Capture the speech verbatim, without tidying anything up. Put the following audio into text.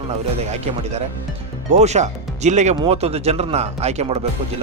ವಿರೋಧಿಯಾಗಿ ಆಯ್ಕೆ ಮಾಡಿದ್ದಾರೆ. ಬಹುಶಃ ಜಿಲ್ಲೆಗೆ ಮೂವತ್ತೊಂದು ಜನರನ್ನ ಆಯ್ಕೆ ಮಾಡಬೇಕು ಜಿಲ್ಲಾ.